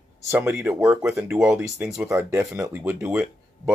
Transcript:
Somebody to work with and do all these things with, I definitely would do it.